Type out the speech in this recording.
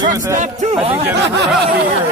With it. I think you have every right to be here.